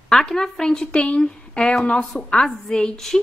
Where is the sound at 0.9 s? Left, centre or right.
Left.